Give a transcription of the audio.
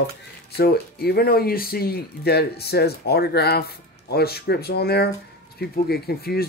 So even though you see that it says autograph scripts on there, people get confused.